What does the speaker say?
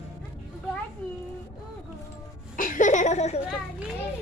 Bayi.